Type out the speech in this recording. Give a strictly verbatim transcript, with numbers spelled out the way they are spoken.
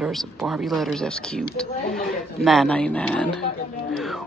Barbie letters, that's cute. nine ninety-nine.